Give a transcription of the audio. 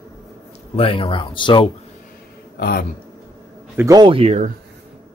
laying around. So the goal here